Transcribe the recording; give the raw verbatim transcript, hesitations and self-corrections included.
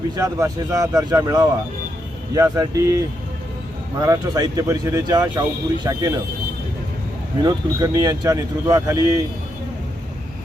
अभिजात भाषेचा दर्जा मिळावा यासाठी महाराष्ट्र साहित्य परिषदेच्या शाहूपुरी शाखेनं विनोद कुलकर्णी यांच्या नेतृत्वाखाली.